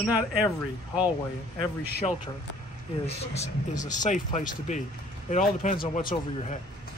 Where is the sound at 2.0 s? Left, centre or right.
Centre.